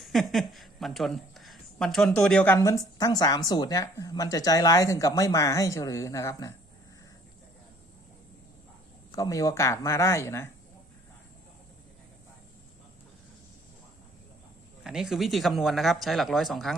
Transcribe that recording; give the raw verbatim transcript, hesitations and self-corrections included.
มันชน มันชนตัวเดียวกันเหมือนทั้งสามสูตรเนี่ย มันจะใจร้ายถึงกับไม่มาให้เฉลือนะครับนะ ก็มีโอกาสมาได้อยู่นะ อันนี้คือวิธีคำนวณนะครับ ใช้หลักร้อยสองครั้ง